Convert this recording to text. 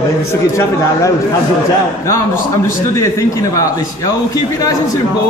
You're stuck in traffic that road. I've jumped out. No, I'm just stood here thinking about this. Oh, keep it nice and simple.